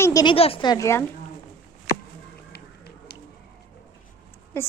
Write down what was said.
Rengini göstereceğim.